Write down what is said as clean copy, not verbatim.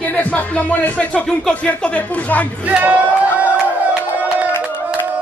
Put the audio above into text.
Tienes más plomo en el pecho que un concierto de Purgang.